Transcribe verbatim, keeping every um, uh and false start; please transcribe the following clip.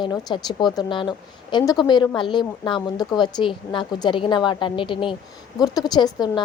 నేను చచ్చిపోతున్నాను. ఎందుకు మీరు మళ్ళీ నా ముందుకు వచ్చి నాకు జరిగిన వాటన్నిటినీ గుర్తుకు చేస్తున్నారు?